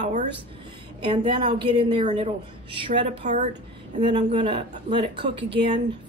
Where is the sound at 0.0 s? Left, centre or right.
Right.